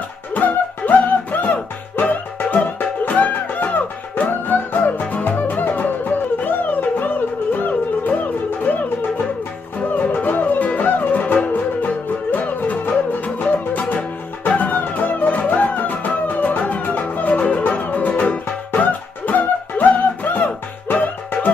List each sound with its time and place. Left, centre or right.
0.3 s music: left
9.8 s music: left